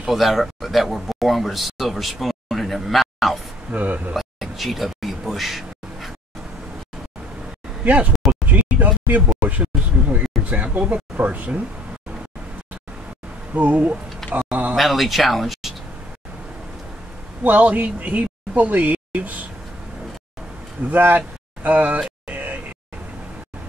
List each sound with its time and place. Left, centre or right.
0.0 s speech: centre
3.7 s speech: right
4.1 s a sound: centre
7.8 s speech: right
13.5 s speech: right
14.5 s a sound: right
14.8 s speech: centre
17.4 s speech: right
20.9 s speech: right
22.3 s a sound: right